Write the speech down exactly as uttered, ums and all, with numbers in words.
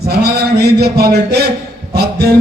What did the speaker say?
సమాధానం ఏం చెప్పాలంటే పద్దెనిమిది.